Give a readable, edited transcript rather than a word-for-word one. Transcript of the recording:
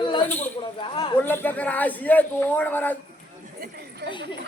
Line கொடுக்க கூடாதா? உள்ள பக்கிற ஆசையே தோண வராது.